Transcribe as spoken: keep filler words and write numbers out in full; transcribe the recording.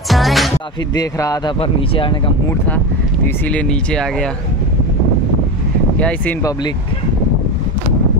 काफ़ी देख रहा था पर नीचे आने का मूड था तो इसीलिए नीचे आ गया। क्या सीन पब्लिक।